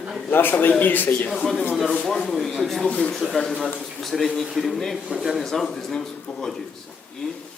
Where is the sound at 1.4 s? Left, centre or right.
Centre.